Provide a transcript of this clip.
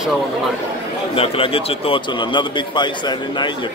Show on the night. Now, can I get your thoughts on another big fight Saturday night? Your